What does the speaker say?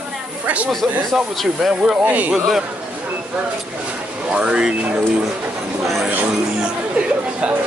What's up with you, man? We're on. We're lit. Already know I'm the one and only.